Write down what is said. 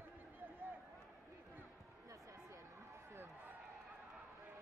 Nasa si ano? Siyan.